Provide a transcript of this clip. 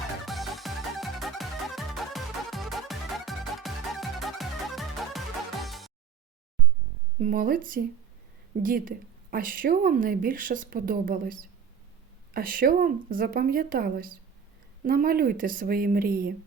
Молодці! Діти, а що вам найбільше сподобалось? А що вам запам'яталось? Намалюйте свої мрії.